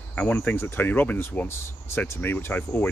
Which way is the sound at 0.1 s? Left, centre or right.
Centre.